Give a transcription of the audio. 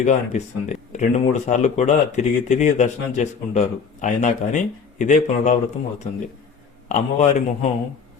అనిపిస్తుంది. 2-3 సార్లు కూడా తిరిగి తిరిగి దర్శనం చేసుకుంటారు. అయినా కానీ ఇదే పునరావృతం అవుతుంది. అమ్మవారి మొహం.